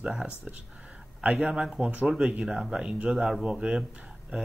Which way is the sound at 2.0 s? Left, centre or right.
Centre.